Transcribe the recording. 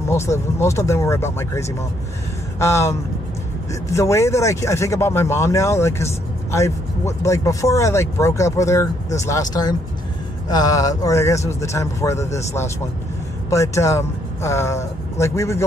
Most of them were about my crazy mom. The way that I think about my mom now, like, cause I've, like, before I like broke up with her this last time, or I guess it was the time before this last one, but like we would go